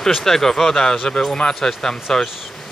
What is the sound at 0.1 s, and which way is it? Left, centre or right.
Speech, centre.